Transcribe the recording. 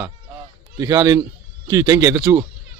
Tikhianin khi tengge te chu.